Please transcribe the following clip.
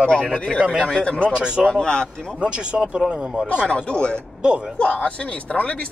Comodi, elettricamente, non ci sono un attimo. Non ci sono però le memorie. Come no? Due. Dove? Qua a sinistra, non le viste?